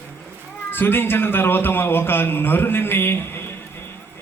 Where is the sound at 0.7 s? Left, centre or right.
Left.